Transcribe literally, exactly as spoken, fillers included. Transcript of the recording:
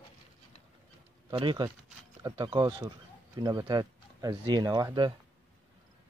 طريقة التكاثر في نباتات الزينة واحدة.